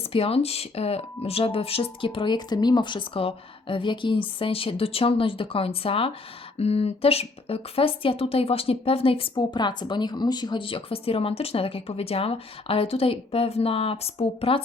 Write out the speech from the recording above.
Spiąć, żeby wszystkie projekty mimo wszystko w jakimś sensie dociągnąć do końca. Też kwestia tutaj właśnie pewnej współpracy, bo nie musi chodzić o kwestie romantyczne, tak jak powiedziałam, ale tutaj pewna współpraca.